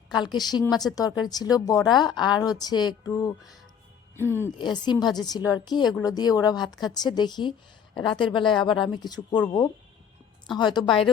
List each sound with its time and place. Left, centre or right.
0.1 s a woman's voice: centre